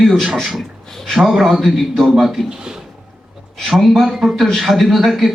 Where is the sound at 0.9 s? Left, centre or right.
Centre.